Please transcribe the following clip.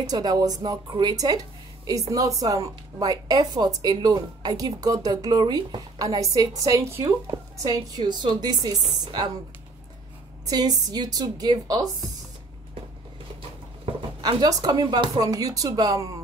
That was not created. It's not my effort alone. I give God the glory and I say thank you, thank you. So this is things YouTube gave us. I'm just coming back from YouTube.